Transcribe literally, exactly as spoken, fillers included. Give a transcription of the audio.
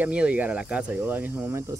Miedo llegar a la casa, yo en ese momento.